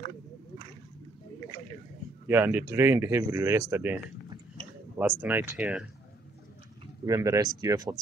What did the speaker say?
Yeah, and it rained heavily yesterday, last night here. Even the rescue efforts.